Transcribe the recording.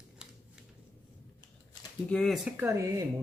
이게 색깔이.